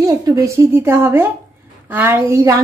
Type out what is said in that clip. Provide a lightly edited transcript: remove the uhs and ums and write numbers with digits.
একটু বেশি দিতে হবে। আর এই